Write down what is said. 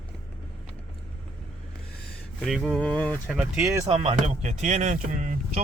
그리고 제가 뒤에서 한번 앉아볼게요. 뒤에는 좀